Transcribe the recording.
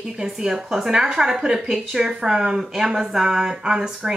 You can see up close, and I'll try to put a picture from Amazon on the screen.